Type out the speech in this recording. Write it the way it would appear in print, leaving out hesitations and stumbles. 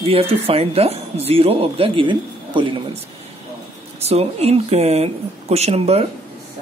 We have to find the zero of the given polynomials. So in question number